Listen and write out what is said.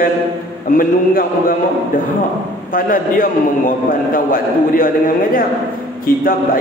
Menunggang agama, dah. Kerana dia mengorbankan waktu dia dengan mengajar. Kita.